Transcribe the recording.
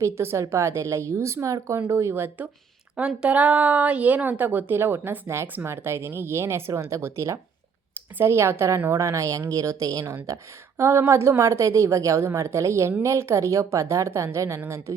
ಇತ್ತು ಸ್ವಲ್ಪ, ಅದೆಲ್ಲ ಯೂಸ್ ಮಾಡಿಕೊಂಡು ಇವತ್ತು ಒಂಥರ ಏನು ಅಂತ ಗೊತ್ತಿಲ್ಲ, ಒಟ್ನಲ್ಲಿ ಸ್ನ್ಯಾಕ್ಸ್ ಮಾಡ್ತಾಯಿದ್ದೀನಿ. ಏನು ಹೆಸರು ಅಂತ ಗೊತ್ತಿಲ್ಲ. ಸರಿ, ಯಾವ ಥರ ನೋಡೋಣ ಹೆಂಗಿರುತ್ತೆ ಏನು ಅಂತ. ಮೊದಲು ಮಾಡ್ತಾಯಿದ್ದೆ, ಇವಾಗ ಯಾವುದು ಮಾಡ್ತಾಯಿಲ್ಲ. ಎಣ್ಣೆಲಿ ಕರಿಯೋ ಪದಾರ್ಥ ಅಂದರೆ ನನಗಂತೂ.